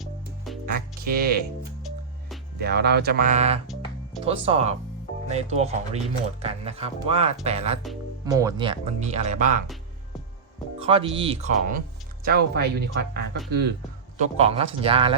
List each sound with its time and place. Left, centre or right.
0.0 s music: centre
0.6 s music: right
2.6 s speech: right
10.8 s speech: centre
12.2 s speech: right
14.2 s speech: centre